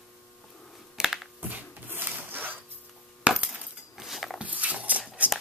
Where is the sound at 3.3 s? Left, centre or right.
Right.